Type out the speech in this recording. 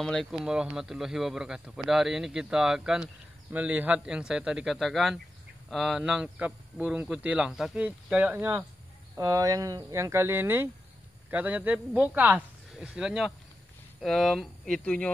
Assalamualaikum warahmatullahi wabarakatuh. Pada hari ini kita akan melihat yang saya tadi katakan, nangkap burung kutilang. Tapi kayaknya yang kali ini katanya tadi bokas, istilahnya itunya.